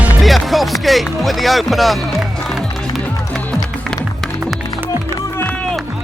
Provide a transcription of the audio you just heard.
Piatkowski with the opener.